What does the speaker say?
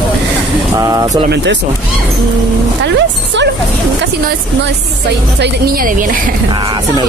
Ah, ¿solamente eso? Tal vez, solo. Casi no es, soy niña de bien. Ah, sí me